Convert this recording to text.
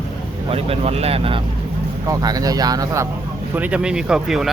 วันนี้เป็นวันแรกนะครับ ก็ขายกันยาวๆนะสำหรับช่วงนี้จะไม่มีเคอร์ฟิวแล้ว